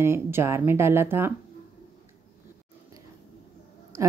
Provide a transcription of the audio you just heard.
Jar में डाला था।